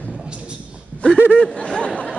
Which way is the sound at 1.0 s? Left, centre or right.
Left.